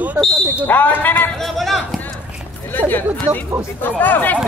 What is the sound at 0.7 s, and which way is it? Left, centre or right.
Speech, left.